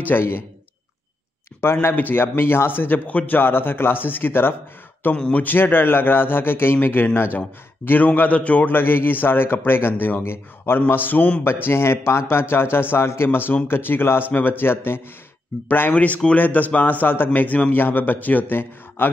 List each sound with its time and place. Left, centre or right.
0.1 s a man's voice: left
1.6 s speech: left
2.0 s a man's voice: left
3.1 s a man's voice: left
3.3 s a man's voice: left
5.1 s speech: left
5.4 s a man's voice: left
8.7 s a man's voice: left
11.4 s a man's voice: left
15.5 s speech: centre
15.9 s a man's voice: left